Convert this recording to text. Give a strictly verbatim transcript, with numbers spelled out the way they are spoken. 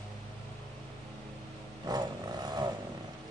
(no speech)